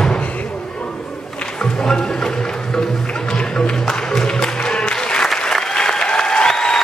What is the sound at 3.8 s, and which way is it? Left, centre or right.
Music, centre.